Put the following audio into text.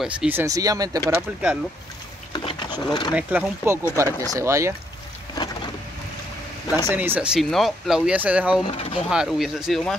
Y sencillamente para aplicarlo, solo mezclas un poco para que se vaya la ceniza. Si no la hubiese dejado mojar, hubiese sido más.